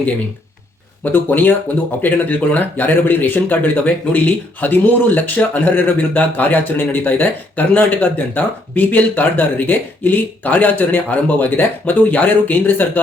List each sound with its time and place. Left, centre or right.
1.1 s speech: left